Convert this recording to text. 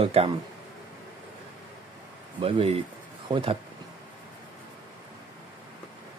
Cằm, bởi vì khối thịt.